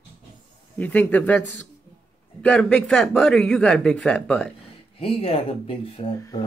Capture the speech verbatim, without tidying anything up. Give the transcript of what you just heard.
You think the vet's got a big fat butt or you got a big fat butt? He got a big fat butt.